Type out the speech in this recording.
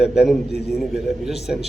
Benim dediğini verebilirsen.